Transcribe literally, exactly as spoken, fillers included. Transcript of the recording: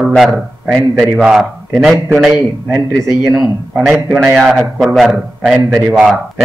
கொள்வர் பயன்தறிவார். தினைத்துணை நன்றி செய்யினும் பனைத்துணையாகக் கொள்வர் பயன்தறிவார்.